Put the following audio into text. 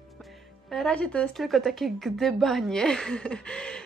Na razie to jest tylko takie gdybanie.